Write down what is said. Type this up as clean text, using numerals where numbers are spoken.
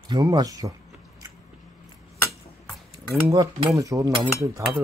너무 맛있어. 온갖 몸에 좋은 나물들이 다 들어.